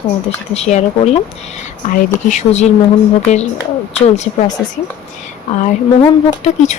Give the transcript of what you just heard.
তোমাদের সাথে শেয়ারও করলাম। আর এদিকে সুজির মোহনভোগের চলছে প্রসেসিং। আর মোহনভোগটা কিছু